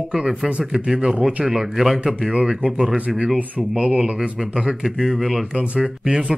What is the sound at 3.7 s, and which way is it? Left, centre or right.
Speech, right.